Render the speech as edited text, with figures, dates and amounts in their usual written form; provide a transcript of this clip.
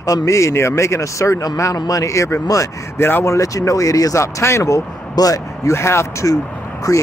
A millionaire, making a certain amount of money every month, then I want to let you know it is obtainable, but you have to create.